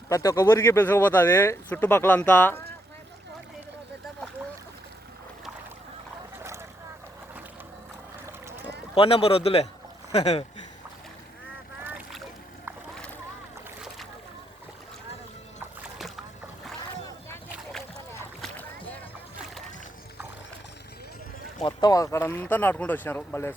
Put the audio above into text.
ప్రతి ఒక్క ఊరికి పిలుచుకుపోతుంది చుట్టుపక్కలంతా. ఫోన్ నెంబర్ వద్దులే. మొత్తం అక్కడంతా నాటుకుంటూ వచ్చినారు. భలే.